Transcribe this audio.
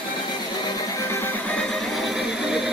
(no speech)